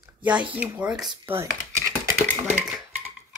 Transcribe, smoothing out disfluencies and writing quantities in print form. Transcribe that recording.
Yeah, he works, but like.